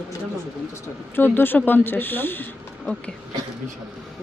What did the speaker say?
1450। ওকে।